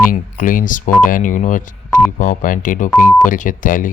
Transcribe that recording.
Clean Sport and University of Anti Doping Parishad.